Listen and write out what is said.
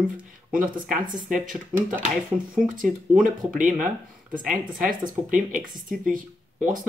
Und auch das ganze Snapchat unter iPhone funktioniert ohne Probleme. Das heißt, das Problem existiert wirklich.